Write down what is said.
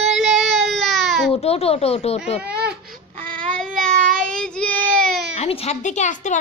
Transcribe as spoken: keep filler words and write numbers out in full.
ওটো ওটো ওটো ওটো ওটো। আমি ছাদ থেকে আসতে পারবো।